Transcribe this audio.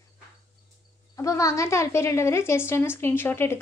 അപ്പോൾ വാങ്ങാൻ താല്പര്യമുള്ളവർ ജസ്റ്റ് ഒന്ന് സ്ക്രീൻഷോട്ട് എടുക്കുക.